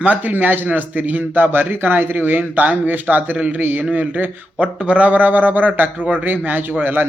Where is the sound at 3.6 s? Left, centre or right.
Right.